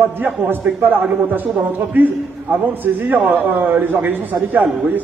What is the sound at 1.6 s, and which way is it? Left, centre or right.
A man's voice, right.